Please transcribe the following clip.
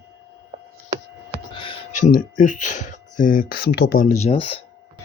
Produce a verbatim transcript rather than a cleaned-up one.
Şimdi üst e, kısım toparlayacağız.